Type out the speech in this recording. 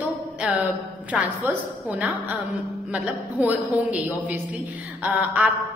तो ट्रांसफर्स होना मतलब होंगे ही ऑब्वियसली। आप।